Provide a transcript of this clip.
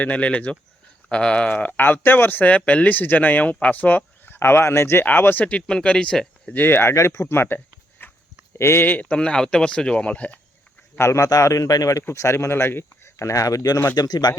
કરીને લઈ લેજો. આવતે વર્ષે પહેલી સિઝન અહીંયા હું પાછો આવા અને જે આ વર્ષે ટ્રીટમેન્ટ કરી છે જે આગળ ફૂટ માટે, એ તમને આવતે વર્ષે જોવા મળશે. હાલમાં તો અરવિંદભાઈની વાડી ખૂબ સારી મને લાગી અને આ વિડીયોના માધ્યમથી બાકી.